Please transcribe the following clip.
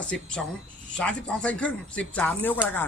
12 32เซนครึ่ง 13 นิ้วก็แล้วกัน